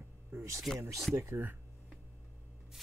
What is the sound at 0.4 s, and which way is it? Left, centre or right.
Speech, right.